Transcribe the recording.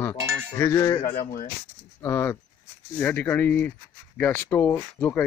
हे जे झाल्यामुळे या ठिकाणी गॅस्टो जो काही.